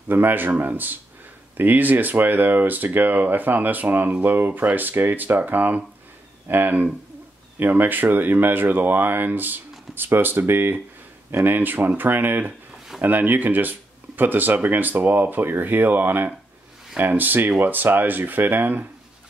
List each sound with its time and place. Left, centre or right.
0.1 s speech: right